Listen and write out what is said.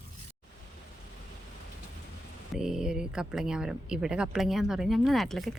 ഒരു കപ്ലങ്ങ മരം. ഇവിടെ കപ്ലങ്ങ എന്ന് പറയും, ഞങ്ങളുടെ നാട്ടിലൊക്കെ.